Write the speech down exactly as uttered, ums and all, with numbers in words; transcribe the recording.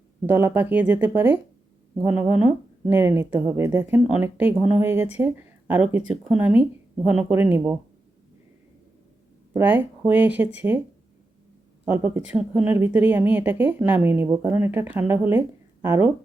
দলা পাকিয়ে যেতে পারে, ঘন ঘন নেড়ে নিতে হবে। দেখেন অনেকটাই ঘন হয়ে গেছে। আরও কিছুক্ষণ আমি ঘন করে নিব। প্রায় হয়ে এসেছে। অল্প কিছুক্ষণের ভিতরেই আমি এটাকে নামিয়ে নিব, কারণ এটা ঠান্ডা হলে আরও।